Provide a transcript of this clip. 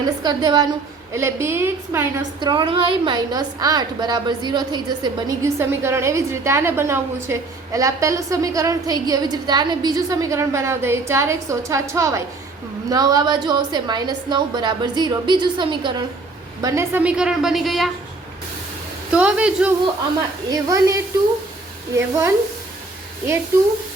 Minus કરી દેવાનું, એટલે 2 એક્સ માઇનસ 3 Y minus 8 બરાબર 0 થઈ જશે. બની ગયું સમીકરણ. એવી જ રીતે આને બનાવવું છે, એટલે આ પહેલું સમીકરણ થઈ ગયું. એવી જ રીતે આને બીજું સમીકરણ બનાવી દઈએ. 4 એક્સ ઓછા 6 વાય, 9 આ બાજુ આવશે, માઇનસ 9 બરાબર 0, બીજું સમીકરણ. બંને સમીકરણ બની ગયા. તો હવે જોવો, આમાં a1 a2, a1 a2.